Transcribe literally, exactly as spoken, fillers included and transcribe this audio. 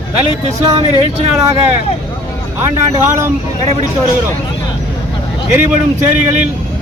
தலித் இஸ்லாமியர் எழுச்சி நாளாக ஆண்டாண்டு காலம் கடைபிடித்து வருகிறோம். எரிபடும் சேரிகளில்.